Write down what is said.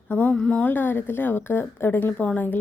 അപ്പോൾ മോളുടെ കാര്യത്തിൽ അവൾക്ക് എവിടെയെങ്കിലും പോകണമെങ്കിൽ.